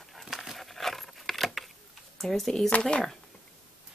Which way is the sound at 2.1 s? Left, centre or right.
Centre.